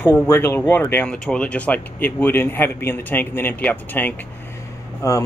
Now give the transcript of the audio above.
Pour regular water down the toilet just like it would and have it be in the tank, and then empty out the tank.